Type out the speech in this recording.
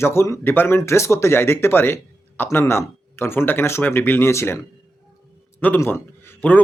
যখন department trace করতে যায়, দেখতে পারে আপনার নাম, কারণ ফোনটা কেনার সময় আপনি বিল নিয়েছিলেন, নতুন ফোন, পুরনো।